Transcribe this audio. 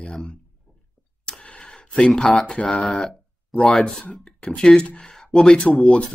theme park rides confused, will be towards the